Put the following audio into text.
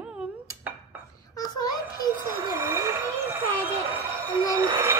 Also, it tastes so good. I tried it, and then.